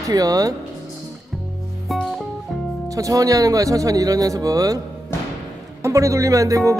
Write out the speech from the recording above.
키면 천천히 하는 거야. 천천히. 이런 연습은 한 번에 돌리면 안 되고.